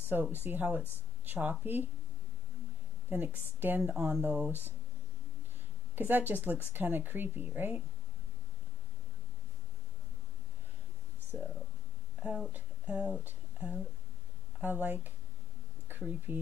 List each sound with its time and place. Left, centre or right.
0.1 s speech: right
3.1 s speech: right
5.9 s speech: right
12.5 s speech: centre
15.9 s a sound: right
16.3 s speech: right